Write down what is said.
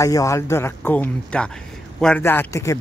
Io Aldo racconta, guardate che